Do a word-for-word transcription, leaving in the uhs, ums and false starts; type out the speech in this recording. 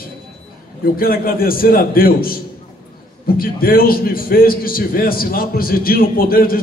Eu quero agradecer a Deus, porque Deus me fez que estivesse lá presidindo o Poder.